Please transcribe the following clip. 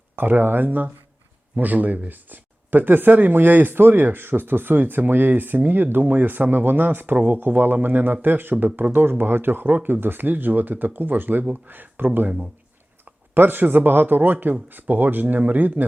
А реальна можливість. ПТСР і моя історія, що стосується моєї сім'ї, думаю, саме вона спровокувала мене на те, щоб впродовж багатьох років досліджувати таку важливу проблему. Вперше за багато років з погодженням рідних.